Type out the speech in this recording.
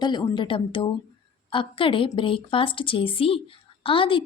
ఉండటంతో అక్కడే బ్రేక్ఫాస్ట్ చేసి ఆదిత్య.